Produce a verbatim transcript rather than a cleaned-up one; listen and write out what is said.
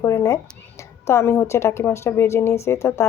করে নেয়। তো আমি হচ্ছে টাকি মাছটা ভেজে নিয়েছি। তো তার।